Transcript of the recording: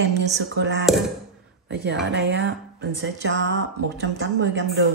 Kem nhân sô cô la đó. Bây giờ ở đây á, mình sẽ cho 180 g đường.